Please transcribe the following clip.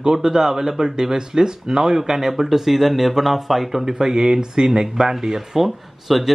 Go to the available device list. Now you can able to see the Nirvana 525 ANC neckband earphone. So